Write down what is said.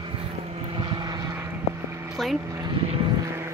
Plane.